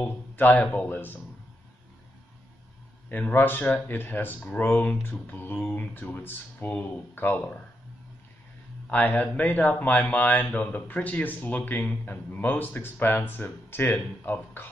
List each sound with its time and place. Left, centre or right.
0.4 s a man's voice: left
3.1 s a man's voice: left
8.9 s a man's voice: left